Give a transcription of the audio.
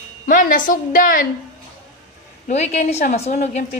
Ma'am, nasugdan. Luoy kay ni siya masunog yung.